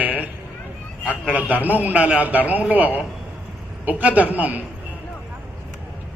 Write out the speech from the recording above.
అక్కడ ధర్మం ఉండాలి. ఆ ధర్మంలో ఒక ధర్మం.